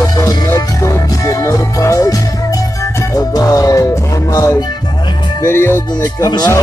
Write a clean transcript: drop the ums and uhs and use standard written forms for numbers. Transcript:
Button next to it to get notified of all my videos when they come out.